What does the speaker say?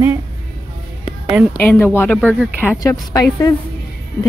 And the Whataburger ketchup spices.